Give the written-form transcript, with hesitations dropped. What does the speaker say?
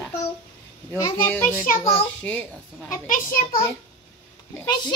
Epi ok, ret branche ansanm avèk mwen, ok? Mèsi.